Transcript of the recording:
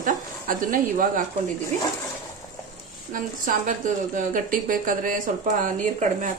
ಅದನ್ನು ಇವಾಗ ಹಾಕ್ಕೊಂಡಿದ್ದೀವಿ. ನಮ್ದು ಸಾಂಬಾರ್ದು ಗಟ್ಟಿಗೆ ಬೇಕಾದರೆ ಸ್ವಲ್ಪ ನೀರು ಕಡಿಮೆ.